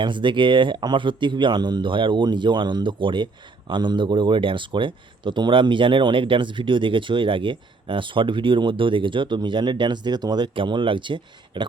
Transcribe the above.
Dance দেখে আমার সত্যি খুবই আনন্দ হয়, আর ও নিজেও আনন্দ করে, আনন্দ করে করে ড্যান্স করে। তো তোমরা মিজানের অনেক ড্যান্স ভিডিও দেখেছো এর আগে, শর্ট ভিডিওর মধ্যেও দেখেছো। তো মিজানের ড্যান্স দেখে তোমাদের কেমন লাগছে এটা।